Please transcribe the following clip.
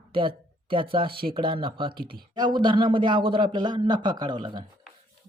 त्याचा शेकडा नफा किती? या उदाहरणामध्ये अगोदर आपल्याला नफा काढावा लागेल.